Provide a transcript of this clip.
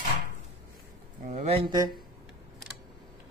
920.